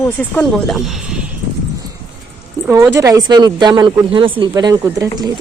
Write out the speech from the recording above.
పోసేసుకొని పోదాం. రోజు rice wine ఇద్దాం అనుకుంటున్నాను, అసలు ఇవ్వడానికి కుదరట్లేదు.